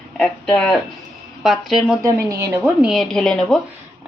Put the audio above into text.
একটা পাত্রের মধ্যে আমি নিয়ে নেব, নিয়ে ঢেলে নেব।